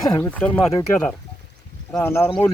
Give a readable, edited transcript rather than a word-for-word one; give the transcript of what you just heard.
विठ्ठल महादेव केदार, राहणार मोली.